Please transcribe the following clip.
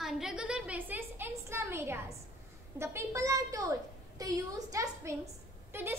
On regular basis in slum areas. The people are told to use dustbins to